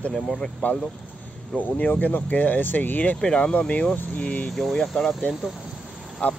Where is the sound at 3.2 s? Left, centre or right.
Centre.